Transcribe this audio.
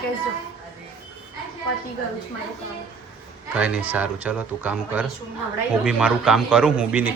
કહેજો, પતી ગયું છે મારું કામ. કઈ નહીં, સારું, ચલો તું કામ કર, હું બી મારું કામ કરું, હું બી.